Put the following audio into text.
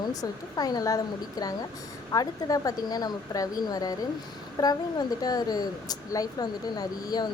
சொல்லிட்டு ஃபைனலாக அதை முடிக்கிறாங்க. அடுத்ததாக பார்த்திங்கன்னா நம்ம பிரவீன் வராரு. பிரவீன் வந்துட்டு அவர் லைஃப்பில் வந்துட்டு நிறைய.